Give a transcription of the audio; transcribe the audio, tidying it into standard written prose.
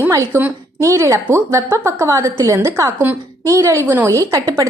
அளிக்கும். நீரிழப்பு, வெப்ப பக்கவாதத்திலிருந்து காக்கும். நீரிழிவு நோயை கட்டுப்படுத்தும்.